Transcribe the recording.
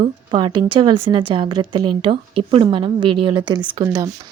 పాటించవలసిన జాగ్రత్తలేంటో ఇప్పుడు మనం వీడియోలో తెలుసుకుందాం.